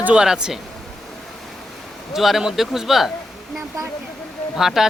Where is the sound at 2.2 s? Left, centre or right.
Centre.